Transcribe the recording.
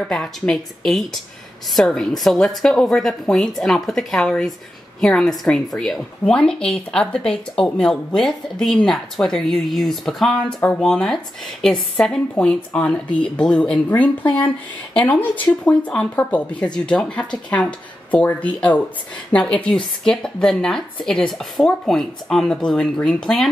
Batch makes 8 servings. So let's go over the points and I'll put the calories here on the screen for you. 1/8 of the baked oatmeal with the nuts, whether you use pecans or walnuts, is 7 points on the blue and green plan, and only 2 points on purple because you don't have to count for the oats. Now, if you skip the nuts, it is 4 points on the blue and green plan.